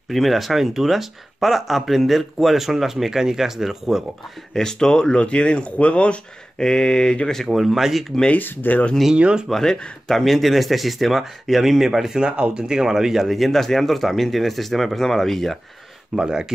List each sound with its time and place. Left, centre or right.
0.1 s speech: centre
4.6 s speech: centre
6.6 s speech: centre
7.4 s speech: centre
8.4 s speech: left
9.1 s speech: right
9.5 s speech: centre
12.2 s speech: right; by 15.6 s centre
16.2 s speech: centre